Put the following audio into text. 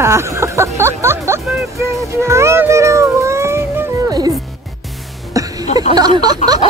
Hi, little one.